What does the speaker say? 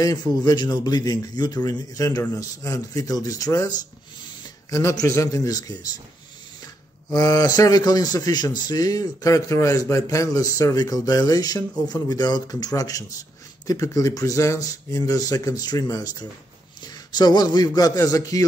Painful vaginal bleeding, uterine tenderness, and fetal distress, and not present in this case. Cervical insufficiency, characterized by painless cervical dilation, often without contractions, typically presents in the second trimester. So what we've got as a key